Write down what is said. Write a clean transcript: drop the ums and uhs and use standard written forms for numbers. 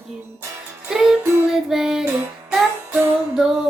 Скрипнули двері, тато вдома.